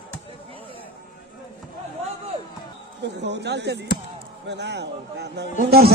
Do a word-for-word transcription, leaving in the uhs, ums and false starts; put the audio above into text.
सुंदर।